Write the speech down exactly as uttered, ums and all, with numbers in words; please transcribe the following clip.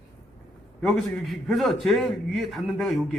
여기서 이렇게, 그래서 제일 위에 닿는 데가 여기.